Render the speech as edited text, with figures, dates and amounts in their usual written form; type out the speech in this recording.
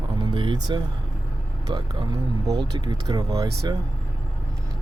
А ну дивіться. Так, а ну, болтик, відкривайся.